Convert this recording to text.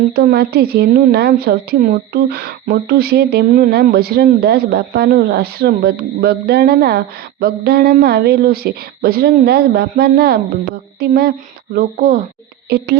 સંતોમાંથી જેનું નામ સૌથી મોટું છે તેમનું નામ બજરંગદાસ બાપાનો આશ્રમ બગદાણામાં આવેલો છે. બજરંગદાસ બાપાના ભક્તિમાં લોકો એટલા.